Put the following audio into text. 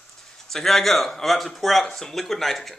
So here I go. I'm about to pour out some liquid nitrogen.